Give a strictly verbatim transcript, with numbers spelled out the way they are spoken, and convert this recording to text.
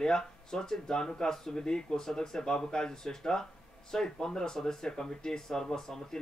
सचिव जानुका सुवेदी, कोषाध्यक्ष बाबुकाजी श्रेष्ठ सहित पन्ध्र सदस्य कमिटी सर्वसम्मति।